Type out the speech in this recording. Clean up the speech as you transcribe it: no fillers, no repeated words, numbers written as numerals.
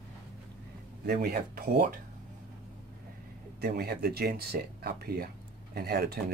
Then we have port. Then we have the genset up here and how to turn